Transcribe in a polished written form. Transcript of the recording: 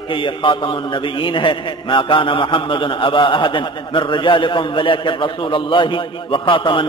कि ये खातमुन नबीयीन है। मा काना मुहम्मदुन अबा अहदिन मिन रिजालिकुम वलाकिन रसूलुल्लाहि व खातमन।